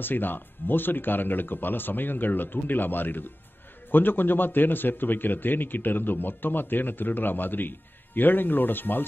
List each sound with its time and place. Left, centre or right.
0.0 s a man's voice: left